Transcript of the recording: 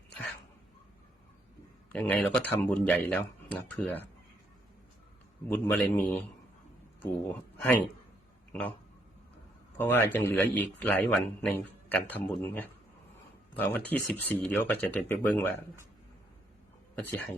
ยังไงเราก็ทำบุญใหญ่แล้วนะเพื่อ บุญบารมี ปู่ให้ เนาะ เพราะว่ายังเหลืออีกหลายวันในการทำบุญเนี่ย พอวันที่14เดี๋ยวก็จะได้ไปเบิ่งว่า มันสิให้